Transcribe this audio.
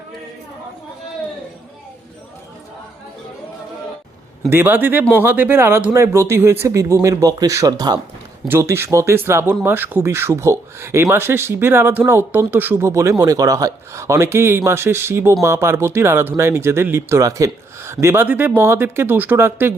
দেবাদিদেব মহাদেবের আরাধনায় ব্রতী হয়েছে বীরভূমের বক্রেশ্বর ধাম। জ্যোতিষ মতে শ্রাবণ মাস খুবই শুভ। এই মাসে শিবের আরাধনা অত্যন্ত শুভ বলে মনে করা হয়। অনেকেই এই মাসে শিব ও মা পার্বতীর আরাধনায় নিজেদের লিপ্ত রাখেন। দেবাদিদেব মহাদেবকে তুষ্ট রাখতে।